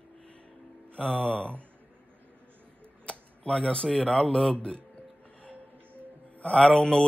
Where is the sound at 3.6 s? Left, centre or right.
Left.